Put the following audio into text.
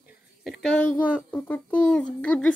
Это тут.